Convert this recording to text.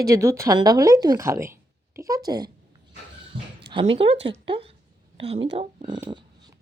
এই যে দুধ ঠান্ডা হলেই তুমি খাবে, ঠিক আছে? হামি করেছো একটা? একটা হামি দাও।